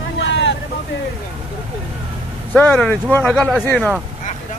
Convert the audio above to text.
Saya nih cuma agak sini.